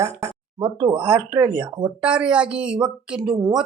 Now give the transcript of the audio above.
ಮತ್ತು ಆಸ್ಟ್ರೇಲಿಯಾ. ಒಟ್ಟಾರೆಯಾಗಿ ಇವಕ್ಕಿಂದು.